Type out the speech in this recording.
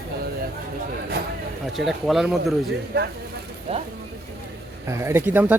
আচ্ছা, এটা কলার মধ্যে রয়েছে। হ্যাঁ, এটা কী দাম থাকছে?